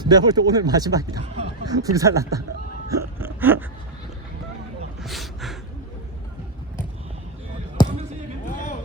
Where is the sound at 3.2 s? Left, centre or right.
Centre.